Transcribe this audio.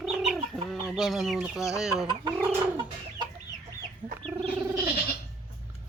Aba, nanunuka eh. Oh.